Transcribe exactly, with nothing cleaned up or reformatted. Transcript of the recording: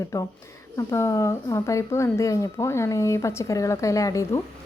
കേട്ടോ. അപ്പോൾ പരിപ്പ് വെന്ത് കഴിഞ്ഞപ്പോൾ ഞാൻ ഈ പച്ചക്കറികളൊക്കെ അതിൽ ആഡ് ചെയ്തു.